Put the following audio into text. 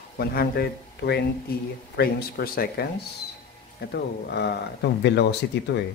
120 frames per seconds. Ito velocity to eh.